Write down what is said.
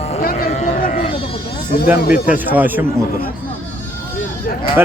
Sizdən bir tək xahişim odur.